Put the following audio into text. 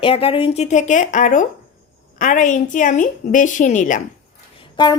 11 ইঞ্চি থেকে আরও 2.5 ইঞ্চি আমি বেশি নিলাম, কারণ।